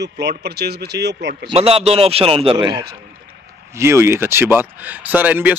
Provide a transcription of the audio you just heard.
Plot purchase पे चाहिए वो प्लॉट परचेज, मतलब आप दोनों ऑप्शन ऑन कर रहे हैं। ये हुई एक अच्छी बात। Sir NBFC।